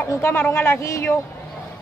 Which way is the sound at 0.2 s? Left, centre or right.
Left.